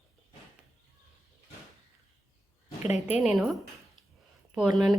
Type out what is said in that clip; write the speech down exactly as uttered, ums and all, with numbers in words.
ఇక్కడైతే నేను పూర్ణాన్ని.